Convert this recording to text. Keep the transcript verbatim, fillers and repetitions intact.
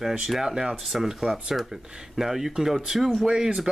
Banish it out now to summon the Collapserpent. Now you can go two ways about.